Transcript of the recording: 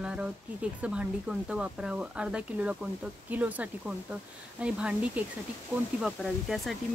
आहोत की केकचं भांडी कोणतं वापरावं, अर्धा किलोला कोणतं, किलोसाठी कोणतं आणि भांडी केकसाठी कोणती वापरावी. त्यासाठी.